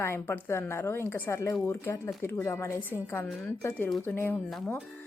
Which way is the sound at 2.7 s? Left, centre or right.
Left.